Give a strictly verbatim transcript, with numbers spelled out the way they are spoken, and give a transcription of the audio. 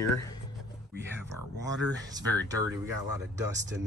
Here we have our water. It's very dirty. We got a lot of dust in